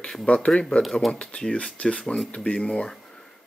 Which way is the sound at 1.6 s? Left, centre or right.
Left.